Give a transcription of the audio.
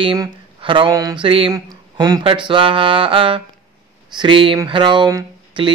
ह्रौं श्रीं हुं फट् स्वाहा। श्रीं ह्रौं।